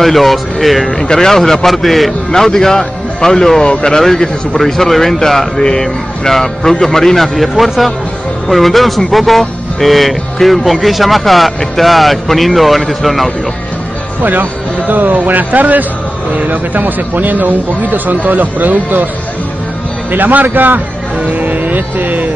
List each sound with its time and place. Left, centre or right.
0.0 s speech: centre
1.0 s a man's voice: centre
3.9 s a man's voice: centre
7.3 s speech: centre
14.2 s speech: right
20.1 s speech: right